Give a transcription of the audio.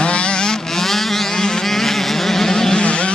(no speech)